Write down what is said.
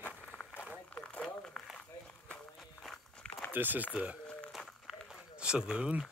This is the saloon.